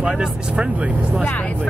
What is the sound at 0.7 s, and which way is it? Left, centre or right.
Vehicle, right.